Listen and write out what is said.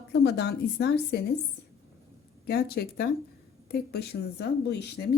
Atlamadan izlerseniz gerçekten tek başınıza bu işlemi.